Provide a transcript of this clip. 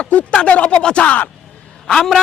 কুত্তাদের অপপ্রচার। আমরা।